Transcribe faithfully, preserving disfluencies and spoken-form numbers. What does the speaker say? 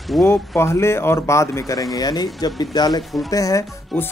वो पहले और बाद में करेंगे, यानी जब विद्यालय खुलते हैं उस।